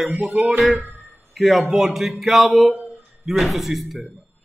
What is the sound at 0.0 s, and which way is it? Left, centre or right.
A man's voice, centre.